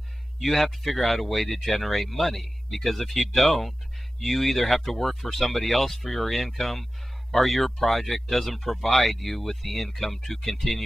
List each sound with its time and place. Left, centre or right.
0.4 s speech: centre